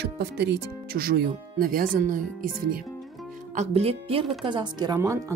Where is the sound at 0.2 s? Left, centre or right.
Right.